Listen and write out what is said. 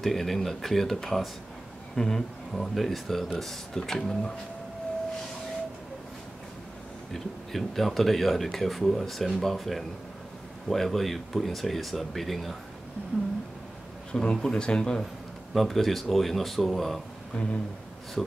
And then clear the pus. Oh, that is the treatment. Then after that, you have to be careful, sand bath and whatever you put inside his bedding. So don't put the sand bath. Now because he's old, he's not so so.